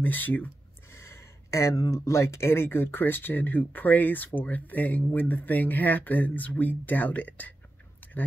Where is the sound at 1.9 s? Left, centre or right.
Left.